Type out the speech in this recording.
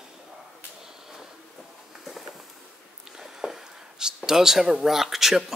This does have a rock chip